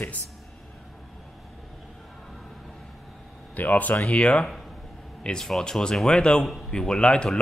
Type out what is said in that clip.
The option here is for choosing whether we would like to